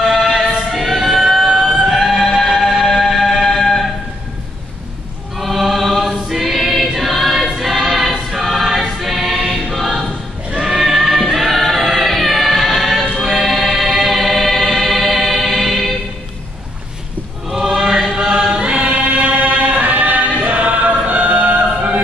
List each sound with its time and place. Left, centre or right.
0.0 s singing: centre
0.4 s music: centre
2.9 s music: centre
3.4 s music: centre
5.4 s choir: centre
8.5 s music: centre
9.8 s choir: centre
13.5 s music: centre
14.5 s choir: centre
17.7 s music: centre
18.5 s choir: right